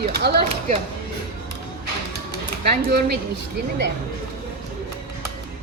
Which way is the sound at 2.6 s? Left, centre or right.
Right.